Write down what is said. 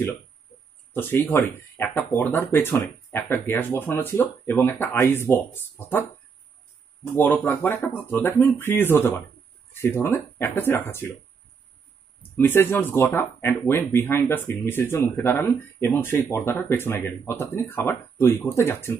তো সেই ঘরে একটা পর্দার পেছনে একটা গ্যাস বসানো ছিল এবং একটা আইস বক্স, অর্থাৎ বরফ রাখবার একটা পাত্র, that mean fridge হতে পারে, সেই ধরনের একটা রাখা ছিল। Mrs Jones got up and went behind the screen. Mrs Jones উঠে দাঁড়ালেন এবং সেই পর্দাটার পেছনে গেলেন, অর্থাৎ তিনি খাবার তৈরি করতে যাচ্ছেন।